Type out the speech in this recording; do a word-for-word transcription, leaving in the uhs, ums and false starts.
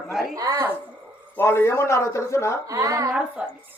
మరి వాళ్ళు ఏమన్నారో తెలుసునా? ఏమన్నారు స్వామి?